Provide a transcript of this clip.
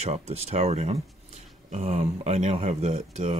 Chop this tower down. I now have that